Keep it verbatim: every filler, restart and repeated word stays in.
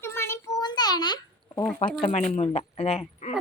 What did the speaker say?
മണി പൂന്തേണേ. ഓ, പത്ത് മണി മുല്ല അല്ലേ?